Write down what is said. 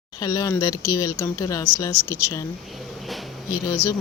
Hello అందరికీ, welcome to Rasla's kitchen. ఈరోజు